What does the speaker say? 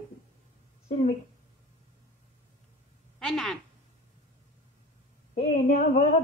Selmek. Anɛam. Ih, nniɣ-am bɣiɣ ad